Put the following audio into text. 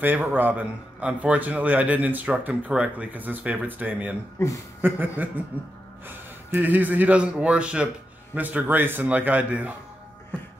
Favorite Robin. Unfortunately, I didn't instruct him correctly because his favorite's Damian. He doesn't worship Mr. Grayson like I do.